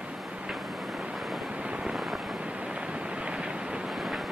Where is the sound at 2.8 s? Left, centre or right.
Right.